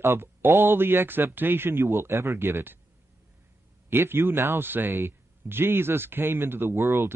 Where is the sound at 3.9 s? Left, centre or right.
Right.